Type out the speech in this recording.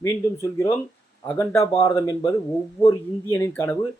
மீண்டும் சொல்கிறோம், அகண்ட பாரதம் என்பது ஒவ்வொரு இந்தியனின் கனவு.